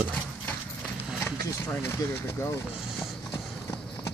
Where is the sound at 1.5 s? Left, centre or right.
Left.